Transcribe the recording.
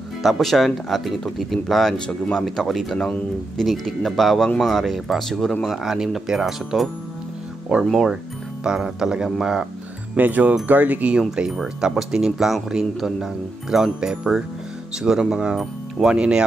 Tapos yan, ating itong titimplahan. So gumamit ako dito ng dinikdik na bawang mga repa. Siguro mga 6 na piraso to or more para talaga medyo garlicky yung flavor. Tapos tinimplahan ko rin to ng ground pepper. Siguro mga 1 1/2.